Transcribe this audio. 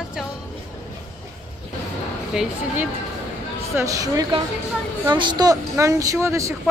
Артем. Рей сидит. Сашулька. Нам что? Нам ничего до сих пор.